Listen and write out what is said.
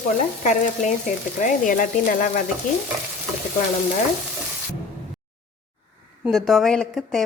போல் கருவேப்பிலையும் சேர்த்துக்கிறேன். இது எல்லாத்தையும் நல்லா வதக்கி எடுத்துக்கலாம். நம்ம இந்த துவையலுக்கு.